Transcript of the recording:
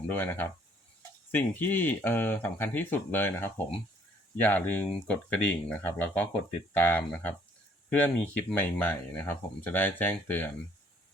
ด้วยนะครับ สิ่งที่สำคัญที่สุดเลยนะครับผม อย่าลืมกดกระดิ่งนะครับ แล้วก็กดติดตามนะครับ เพื่อมีคลิปใหม่ ๆ นะครับ ผมจะได้แจ้งเตือน